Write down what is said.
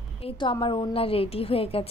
এই তো আমার ওড়না রেডি হয়ে গেছে।